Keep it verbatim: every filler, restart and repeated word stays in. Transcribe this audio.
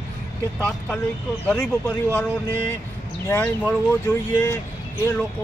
કે તાત્કાલિક ગરીબ પરિવારોને ન્યાય મળવો જોઈએ. એ લોકો.